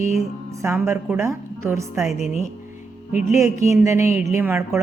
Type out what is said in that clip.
ಈ ಸಾಂಬಾರು ಕೂಡ ತೋರಿಸ್ತಾ ಇದ್ದೀನಿ. ಇಡ್ಲಿ ಅಕ್ಕಿಯಿಂದನೇ ಇಡ್ಲಿ ಮಾಡ್ಕೊಳ್ಳೋ.